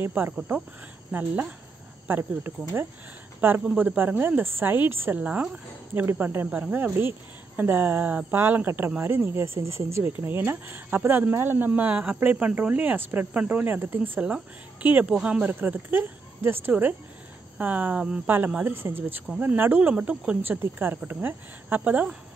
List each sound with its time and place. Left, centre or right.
0.0 s speech: right
5.1 s speech: centre
15.0 s speech: centre
18.5 s speech: right
20.4 s speech: right